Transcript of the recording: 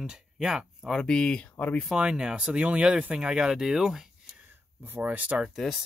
Yeah, ought to be fine now. So the only other thing I got to do before I start this